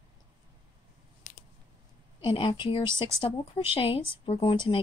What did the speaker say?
And after your 6 double crochets, we're going to make